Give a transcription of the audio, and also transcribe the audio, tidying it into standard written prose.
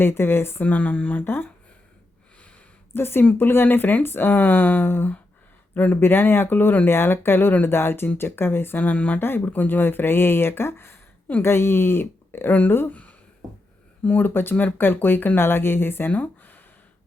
అయితే వేస్తున్నాను అనమాట. సింపుల్గానే ఫ్రెండ్స్, 2 బిర్యానీ ఆకులు, 2 యాలక్కాయలు, 2 దాల్చిన చెక్క వేసాను అనమాట. ఇప్పుడు కొంచెం అది ఫ్రై అయ్యాక ఇంకా ఈ 2-3 పచ్చిమిరపకాయలు కొయ్యకుండా అలాగే వేసేసాను.